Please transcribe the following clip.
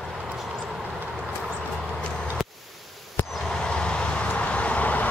(no speech)